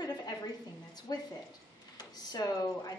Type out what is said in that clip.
Rid of everything that's with it. So I